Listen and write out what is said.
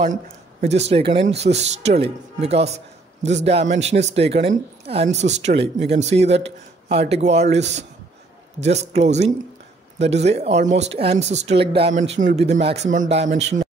One which is taken in systole, because this dimension is taken in end systole. You can see that aortic valve is just closing. That is, almost end systolic dimension will be the maximum dimension.